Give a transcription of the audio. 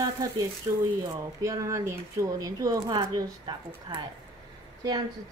要特别注意哦，不要让它粘住，粘住的话就是打不开。这样子。